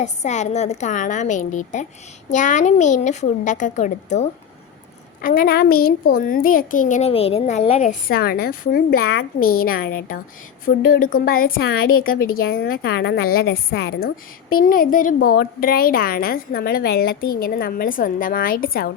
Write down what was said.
രസമായിരുന്നു അത് കാണാൻ വേണ്ടിയിട്ട്. ഞാനും മീനിന് ഫുഡൊക്കെ കൊടുത്തു. അങ്ങനെ ആ മീൻ പൊന്തിയൊക്കെ ഇങ്ങനെ വരും. നല്ല രസമാണ്. ഫുൾ ബ്ലാക്ക് മീനാണ് കേട്ടോ. ഫുഡ് കൊടുക്കുമ്പോൾ അത് ചാടിയൊക്കെ പിടിക്കാൻ കാണാൻ നല്ല രസമായിരുന്നു. പിന്നെ ഇതൊരു ബോട്ട് റൈഡാണ്. നമ്മൾ വെള്ളത്തിൽ ഇങ്ങനെ നമ്മൾ സ്വന്തമായിട്ട് ചവിട്ടും.